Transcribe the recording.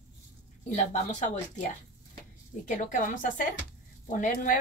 Y las vamos a voltear. ¿Y qué es lo que vamos a hacer? Poner